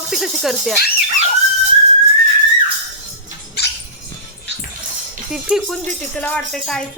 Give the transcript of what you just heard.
ती कशी करते. ती फेकून देते, तिला वाटते काय.